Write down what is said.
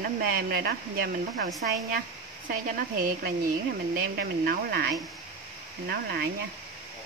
Nó mềm rồi đó, giờ mình bắt đầu xay nha. Xay cho nó thiệt là nhuyễn rồi mình đem ra mình nấu lại. Mình nấu lại nha.